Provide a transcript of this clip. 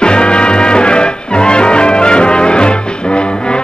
(no speech)